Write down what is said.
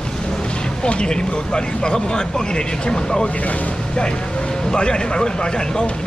半斤虾仁无，你外口无看，半斤虾仁起码200块钱啊，这200只200块，200只2包。